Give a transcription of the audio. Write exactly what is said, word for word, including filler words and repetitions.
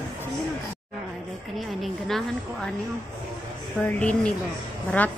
Sige lang. Ay, kani ay ganahan ko ani oh. Berlin ni ba. Barato.